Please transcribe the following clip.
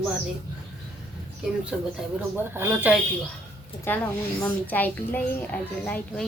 મહાદેવ, કેમ છો બધા? બરોબર? હાલો ચાય પીવા. તો ચાલો, હું ને મમ્મી ચાય પી લઈએ. આજે લાઇટ વહી.